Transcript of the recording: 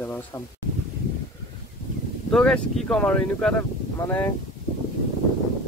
বাৰু চাম। তো গাইজ, কি ক'ম আৰু, এনেকুৱা এটা মানে।